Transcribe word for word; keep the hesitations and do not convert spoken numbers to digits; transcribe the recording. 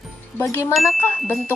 Bagaimanakah bentuk